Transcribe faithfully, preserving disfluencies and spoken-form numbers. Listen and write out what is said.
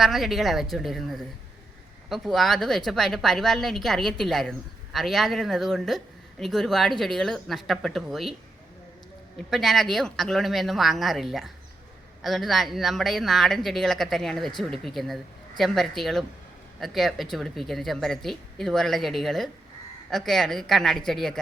സാധാരണ ചെടികളാണ് വെച്ചുകൊണ്ടിരുന്നത്. അപ്പോൾ അത് വെച്ചപ്പോൾ അതിന്റെ പരിപാലനം എനിക്കറിയത്തില്ലായിരുന്നു. അറിയാതിരുന്നത് കൊണ്ട് എനിക്കൊരുപാട് ചെടികൾ നഷ്ടപ്പെട്ടു പോയി. ഇപ്പം ഞാനധികം അഗ്ലോണിമയൊന്നും വാങ്ങാറില്ല. അതുകൊണ്ട് നമ്മുടെ ഈ നാടൻ ചെടികളൊക്കെ തന്നെയാണ് വെച്ച് പിടിപ്പിക്കുന്നത്. ചെമ്പരത്തികളും ഒക്കെ വെച്ച് പിടിപ്പിക്കുന്നത്. ചെമ്പരത്തി ഇതുപോലുള്ള ചെടികൾ ഒക്കെയാണ്, കണ്ണാടി ചെടിയൊക്കെ.